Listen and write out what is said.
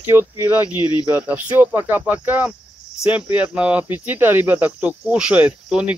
Такие вот пироги, ребята. Все, пока-пока. Всем приятного аппетита, ребята, кто кушает, кто не